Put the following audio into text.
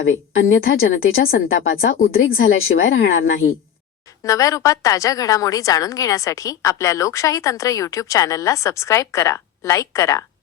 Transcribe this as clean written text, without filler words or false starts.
अन्यथा जनतेच्या संतापाचा उद्रेक झाल्याशिवाय राहणार नाही. नव्या रूपात ताज्या घडामोडी जाणून घेण्यासाठी आपल्या लोकशाही तंत्र यूट्यूब चॅनलला सबस्क्राईब करा, लाईक करा.